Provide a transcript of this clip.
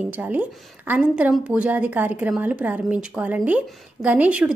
అనంతరం పూజాది కార్యక్రమాలు ప్రారంభించుకోవాలండి. గణేశుడి.